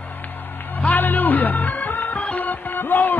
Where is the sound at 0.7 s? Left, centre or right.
Left.